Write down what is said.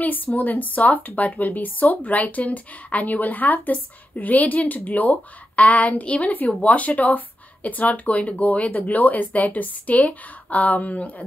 Smooth and soft, but will be so brightened, and you will have this radiant glow. And even if you wash it off, it's not going to go away. The glow is there to stay.